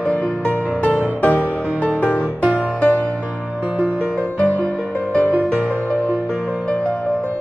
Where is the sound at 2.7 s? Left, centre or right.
Left.